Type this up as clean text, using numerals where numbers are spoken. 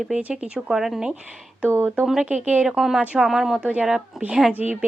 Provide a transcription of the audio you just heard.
পেয়েছে, কিছু করার নেই। তো তোমরা কে কে এরকম আছো আমার মতো যারা পেঁয়াজি?